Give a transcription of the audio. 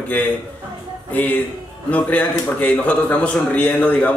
Porque no crean que porque nosotros estamos sonriendo, digamos.